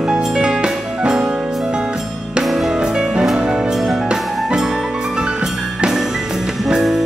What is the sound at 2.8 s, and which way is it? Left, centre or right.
Music, centre.